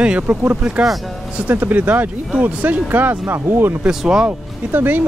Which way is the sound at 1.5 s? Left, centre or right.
Right.